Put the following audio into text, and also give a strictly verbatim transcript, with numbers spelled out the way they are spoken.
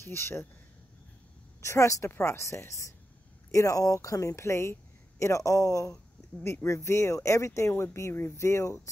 Keisha, trust the process. It'll all come in play. It'll all be revealed. Everything will be revealed.